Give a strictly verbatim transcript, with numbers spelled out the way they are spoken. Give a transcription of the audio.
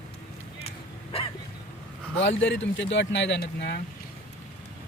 Ball जरी तुमच्या dot नाही जाणत ना.